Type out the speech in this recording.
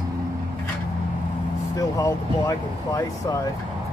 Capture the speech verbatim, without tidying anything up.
Still hold the bike in place, so.